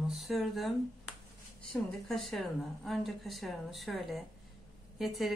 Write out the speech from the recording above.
Sürdüm. Şimdi kaşarını, önce kaşarını şöyle yeteri